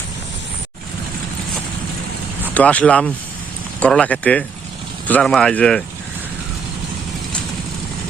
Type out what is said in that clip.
তো আসলাম করলা খেতে। পূজার মা এই যে।